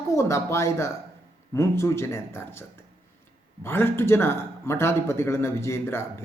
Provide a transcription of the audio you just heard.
ಒಂದು ಅಪಾಯದ ಮುನ್ಸೂಚನೆ ಅಂತ ಅನಿಸುತ್ತೆ. ಭಾಳಷ್ಟು ಜನ ಮಠಾಧಿಪತಿಗಳನ್ನು ವಿಜಯೇಂದ್ರ.